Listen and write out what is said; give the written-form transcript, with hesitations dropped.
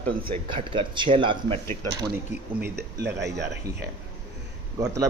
Ton से घटकर 6 lakh matric ton होने की उम्मीद लगाई जा रही है। गौरतलब।